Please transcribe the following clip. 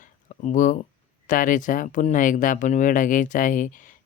व तारेचा पुन्हा एकदा आपण वेढा घ्यायचा आहे.